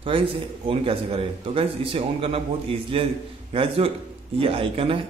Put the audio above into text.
तो गाइस इसे ऑन कैसे करें? तो गाइस इसे ऑन करना बहुत ईजिली है। गाइस जो ये आइकन है।